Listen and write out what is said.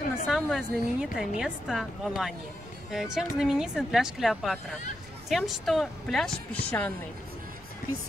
На самое знаменитое место в Алании. Чем знаменитен пляж Клеопатра? Тем, что пляж песчаный. Песок.